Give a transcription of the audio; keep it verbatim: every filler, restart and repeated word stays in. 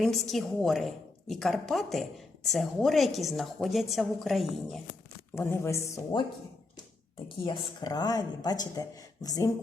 Кримські гори і Карпати – це гори, які знаходяться в Україні. Вони високі, такі яскраві, бачите, взимку.